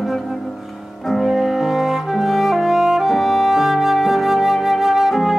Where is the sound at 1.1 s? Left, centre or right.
Centre.